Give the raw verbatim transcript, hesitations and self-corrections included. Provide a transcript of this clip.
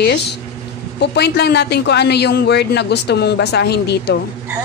Pupoint lang natin kung ano yung word na gusto mong basahin dito.